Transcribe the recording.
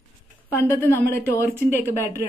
പണ്ടത്തെ നമ്മുടെ ടോർച്ചിന്റെ ഒക്കെ ബാറ്ററി.